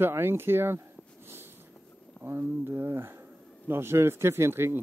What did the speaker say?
Einkehren und noch ein schönes Käffchen trinken.